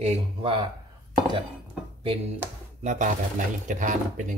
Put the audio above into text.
เองว่า จะเป็นหน้าตาแบบไหนจะทานเป็นยัง